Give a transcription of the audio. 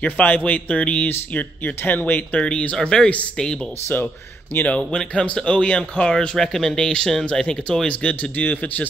Your 5 weight 30s, your 10 weight 30s are very stable. So, you know, when it comes to OEM cars recommendations, I think it's always good to do if it's just